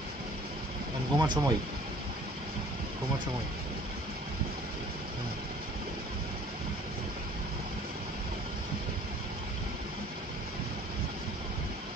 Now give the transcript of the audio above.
এখন ঘুমার সময়, ঘুমার সময়। হুম।